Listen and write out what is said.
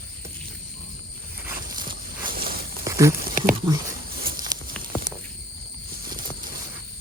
ปึ๊บ